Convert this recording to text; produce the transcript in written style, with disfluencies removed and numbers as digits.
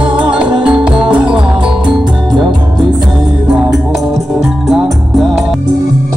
Ring tawang yekti sliramu kang.